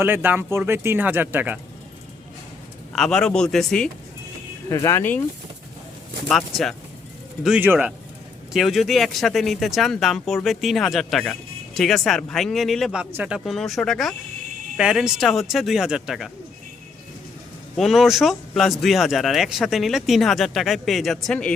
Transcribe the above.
তাহলে দাম পড়বে 3000 টাকা। আবারও বলতেছি, রানিং বাচ্চা দুই জোড়া কেউ যদি একসাথে নিতে চান দাম পড়বে 3000 টাকা, ঠিক আছে? আর ভাইঙ্গে নিলে বাচ্চাটা 1500 টাকা, প্যারেন্টসটা হচ্ছে 2000 টাকা। 1500 প্লাস 2000, আর একসাথে নিলে 3000 টাকায় পেয়ে যাচ্ছেন এই।